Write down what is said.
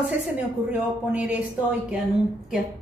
Entonces se me ocurrió poner esto y que